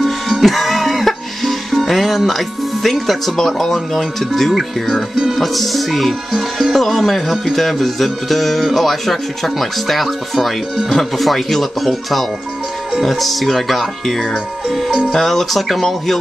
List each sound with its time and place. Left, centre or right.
0.0 s music: centre
15.0 s speech: centre